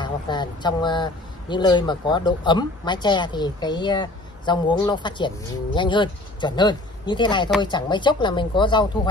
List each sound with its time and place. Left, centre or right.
0.0 s speech: centre